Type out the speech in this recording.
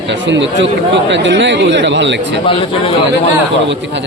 সুন্দর চোখটার জন্য এই কবুতরটা ভালো লাগছে। ঠিক আছে, চলো পরবর্তী খাঁচা।